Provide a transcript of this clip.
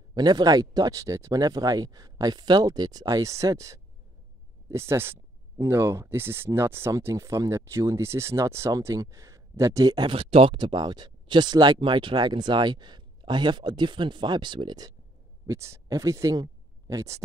Whenever I touched it, whenever I felt it, I said, this says, no, this is not something from Neptune. This is not something that they ever talked about. Just like my Dragon's Eye, I have different vibes with it. With everything where it